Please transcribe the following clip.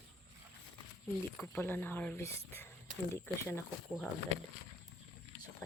Hindi ko pala na-harvest. Hindi ko siya nakukuha agad. So,